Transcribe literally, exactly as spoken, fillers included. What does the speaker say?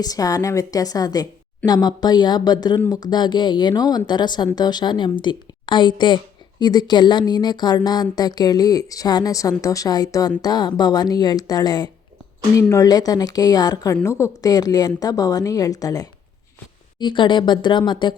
ಶಾನೆ ವ್ಯತ್ಯಾಸ ಅದೆ. ನಮ್ಮಪ್ಪಯ್ಯ ಭದ್ರನ್ ಮುಖದಾಗೆ ಏನೋ ಒಂಥರ ಸಂತೋಷ, ನೆಮ್ಮದಿ ಐತೆ. ಇದಕ್ಕೆಲ್ಲ ನೀನೇ ಕಾರಣ ಅಂತ ಕೇಳಿ ಶಾನೆ ಸಂತೋಷ ಆಯಿತು ಅಂತ ಭವಾನಿ ಹೇಳ್ತಾಳೆ. ನಿನ್ನೊಳ್ಳೆತನಕ್ಕೆ ಯಾರ ಕಣ್ಣು ಕುಕ್ಕದೇ ಇರಲಿ ಅಂತ ಭವಾನಿ ಹೇಳ್ತಾಳೆ. ಈ ಕಡೆ ಭದ್ರ ಮತ್ತು.